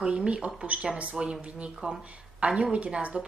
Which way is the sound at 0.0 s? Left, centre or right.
Right.